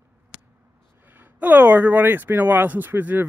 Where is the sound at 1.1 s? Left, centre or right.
Right.